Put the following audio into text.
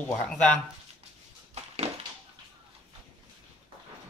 Của hãng Giang.